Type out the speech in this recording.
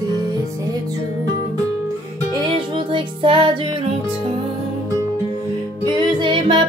C'est tout. Et je voudrais que ça dure longtemps. User ma